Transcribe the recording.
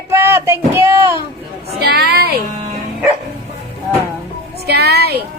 Pa, thank you. Sky! Sky!